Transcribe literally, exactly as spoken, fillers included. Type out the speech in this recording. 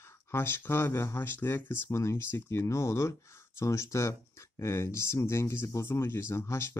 H K ve H L kısmının yüksekliği ne olur? Sonuçta e, cisim dengesi bozulmayacağı için H ve